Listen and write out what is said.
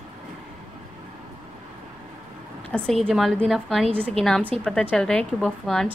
सैयद जमालुद्दीन अफ़गानी, जैसे कि नाम से ही पता चल रहा है कि वो अफ़गान।